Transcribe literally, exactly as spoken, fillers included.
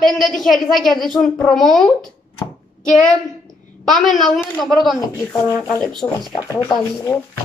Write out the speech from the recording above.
Πέντε τυχεροί θα κερδίσουν promote και πάμε να δούμε τον πρώτο νικητή. Θα ανακαλύψω βασικά πρώτα λίγο.